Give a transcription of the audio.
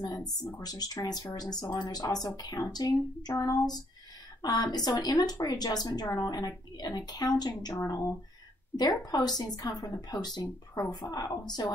And of course, there's transfers and so on. There's also accounting journals. So an inventory adjustment journal and an accounting journal, their postings come from the posting profile. So